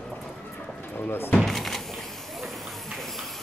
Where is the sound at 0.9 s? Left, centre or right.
Left.